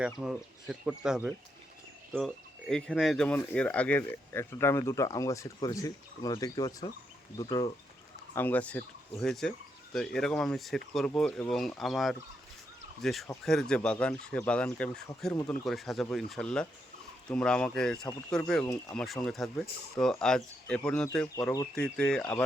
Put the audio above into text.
এখনও সেট করতে হবে। তো এইখানে যেমন এর আগের একটা ড্রামে দুটো আম গাছ সেট করেছি, তোমরা দেখতে পাচ্ছ দুটো আম গাছ সেট হয়েছে। তো এরকম আমি সেট করব এবং আমার যে শখের যে বাগান, সে বাগানকে আমি শখের মতন করে সাজাবো ইনশাল্লাহ। তোমরা আমাকে সাপোর্ট করবে এবং আমার সঙ্গে থাকবে। তো আজ এ পর্যন্ত, পরবর্তীতে আবার।